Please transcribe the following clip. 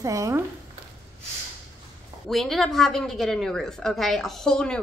Thing. We ended up having to get a new roof, okay? A whole new